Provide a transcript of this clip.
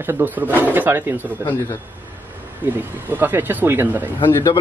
अच्छा, 200 रुपये से लेकर 350 रुपये। हाँ जी सर। ये देखिए, वो काफ़ी अच्छे सोल के अंदर है। हाँ जी, डबल।